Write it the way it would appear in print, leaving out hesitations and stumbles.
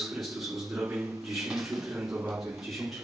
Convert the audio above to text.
Chrystus uzdrowień 10 trędowatych, 10.